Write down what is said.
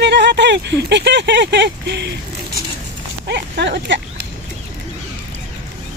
मेरो हातै। तर उता।